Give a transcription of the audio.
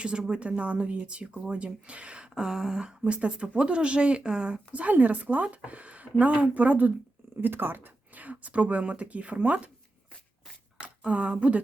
Зробити на новій цій колоді мистецтво подорожей загальний розклад на пораду від карт. Спробуємо такий формат. Буде.